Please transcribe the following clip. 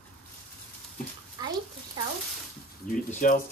I eat the shells. You eat the shells?